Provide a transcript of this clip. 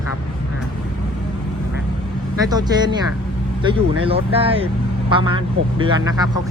ครับ เห็นไหม ไนโตรเจนเนี่ยจะอยู่ในรถได้ประมาณ 6 เดือนนะครับเขา